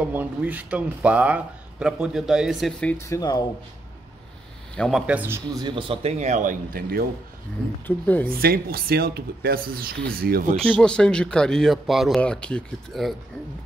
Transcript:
Eu mando estampar para poder dar esse efeito final. É uma peça exclusiva, só tem ela, entendeu? Muito bem. 100% peças exclusivas. O que você indicaria para o aqui que